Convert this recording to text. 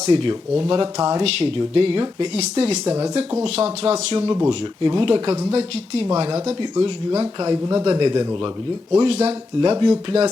Ediyor. Onlara tahriş ediyor, değiyor ve ister istemez de konsantrasyonunu bozuyor. Ve bu da kadında ciddi manada bir özgüven kaybına da neden olabiliyor. O yüzden labioplasti